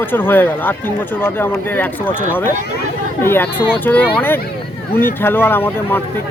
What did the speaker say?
বছর হয়ে গেল, আর 3 বছর বাদে আমাদের 100 বছর হবে। এই 100 বছরে অনেক গুণী খেলোয়াড় আমাদের মাঠ থেকে।